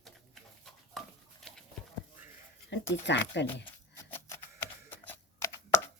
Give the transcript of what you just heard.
มันติดสากกันเลย